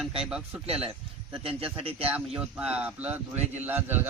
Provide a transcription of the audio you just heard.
काही भाग सुटलेला आहे, तर त्यांच्यासाठी त्या आपलं धुळे जिल्हा, जळगाव.